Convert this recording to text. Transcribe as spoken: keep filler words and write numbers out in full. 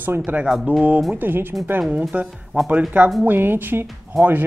Sou entregador, muita gente me pergunta um aparelho que aguente rojão.